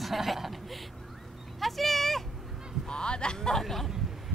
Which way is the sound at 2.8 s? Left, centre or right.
Left.